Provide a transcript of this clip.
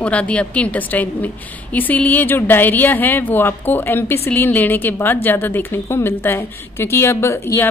और आधी आपकी इंटेस्टाइन में। इसीलिए जो डायरिया है वो आपको एम्पीसिलिन लेने के बाद ज़्यादा देखने को मिलता है, क्योंकि अब ये।